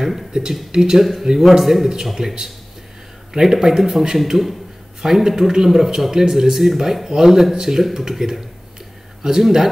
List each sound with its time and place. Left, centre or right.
0.3 s speech: right
1.6 s speech: centre
7.1 s speech: centre